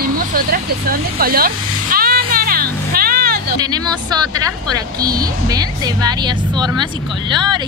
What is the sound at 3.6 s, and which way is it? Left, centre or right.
A woman's voice, centre.